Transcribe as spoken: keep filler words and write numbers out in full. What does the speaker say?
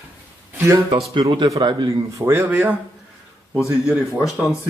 Hier das Büro der Freiwilligen Feuerwehr, wo Sie Ihre Vorstandssitzung